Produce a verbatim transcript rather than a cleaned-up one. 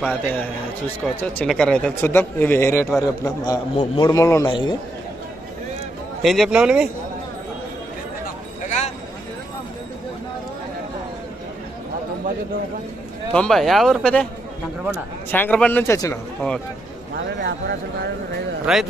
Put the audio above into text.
అయితే చూసుకోవచ్చు. చిన్న కర్ర అయితే చూద్దాం. ఇవి ఏ రేట్ వరకు చెప్పినా? మూడు మూడు ఉన్నాయి ఇవి. ఏం చెప్పినావు నువ్వు? తొంభై. యా ఊరు పెదే? శంకరబండ నుంచి వచ్చినావు. ఓకే. రైతు.